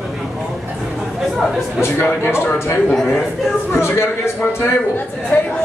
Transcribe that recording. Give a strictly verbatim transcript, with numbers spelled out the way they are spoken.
What you got against our table, man? What you got against my table? That's a table.